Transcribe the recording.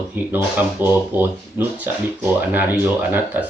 hīno gammo pothujjaniko anariyo anatthasañhito,